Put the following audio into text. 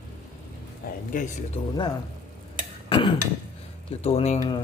Ayan guys, luto na. Luto na yung